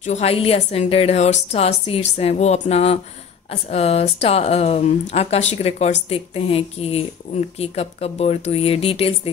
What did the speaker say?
जो highly ascended है और स्टार सीड्स हैं वो अपना star Akashic records देखते हैं कि उनकी कब कब बर्थ हुई है, डिटेल्स।